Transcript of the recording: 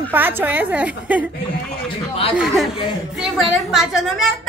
Pacho ese. Si fuera empacho no me.